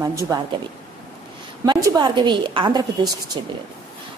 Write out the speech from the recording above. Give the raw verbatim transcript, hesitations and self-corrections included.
మంజు భార్గవి. మంజు భార్గవి ఆంధ్రప్రదేశ్కి చెందినది.